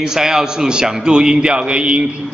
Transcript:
三要素：响度、音调跟音频。